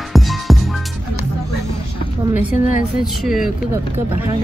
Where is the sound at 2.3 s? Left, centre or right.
Left.